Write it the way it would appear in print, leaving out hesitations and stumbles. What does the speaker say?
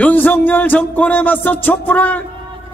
윤석열 정권에 맞서 촛불을.